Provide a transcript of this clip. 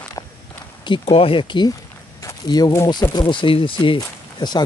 Que corre aqui. E eu vou mostrar para vocês essa.